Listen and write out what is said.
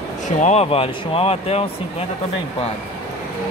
Chihuahua vale, Chihuahua até uns 50 tá bem pago.